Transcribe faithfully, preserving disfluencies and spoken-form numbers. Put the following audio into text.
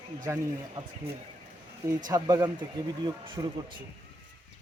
জানিয়ে আজকের এই ছাদ বাগান থেকে ভিডিও শুরু করছি।